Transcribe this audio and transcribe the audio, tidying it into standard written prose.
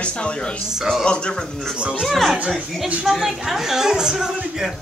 Smell yours. It smells different than this one. Yeah, it smells like, I don't know. Smell it again.